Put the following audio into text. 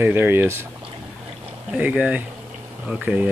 Hey, there he is. Hey, guy. Okay, yeah.